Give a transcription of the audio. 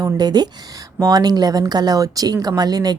ఉండేది. మార్నింగ్ 11 కల్లా వచ్చి ఇంకా మళ్ళీ నెక్స్ట్.